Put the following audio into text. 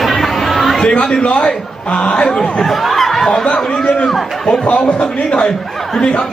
4,100ตาย ขอมากกว่านี้นิดนึงผมขอมากกว่านี้หน่อยคุณพี่ครับ